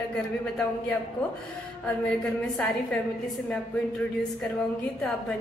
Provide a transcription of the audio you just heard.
घर भी बताऊंगी आपको और मेरे घर में सारी फैमिली से मैं आपको इंट्रोड्यूस करवाऊंगी, तो आप।